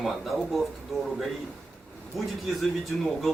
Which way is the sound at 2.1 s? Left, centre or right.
Centre.